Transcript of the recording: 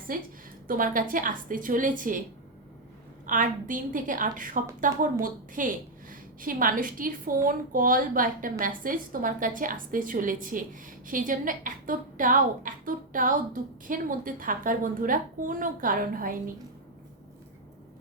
Message তোমার কাছে আসতে চলেছে। 8 দিন থেকে 8 সপ্তাহর মধ্যে সেই মানুষটির ফোন কল বা একটা মেসেজ তোমার কাছে আসতে চলেছে। সেই জন্য এতটাও এতটাও দুঃখের মধ্যে থাকার বন্ধুরা কোনো কারণ হয়নি।